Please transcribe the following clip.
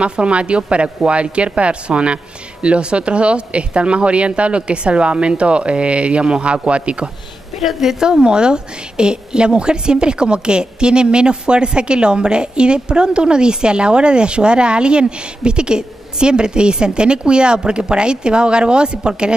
Más formativo para cualquier persona. Los otros dos están más orientados a lo que es salvamento, digamos, acuático. Pero de todos modos, la mujer siempre es como que tiene menos fuerza que el hombre y de pronto uno dice a la hora de ayudar a alguien, viste que siempre te dicen, tené cuidado porque por ahí te va a ahogar vos y por querer.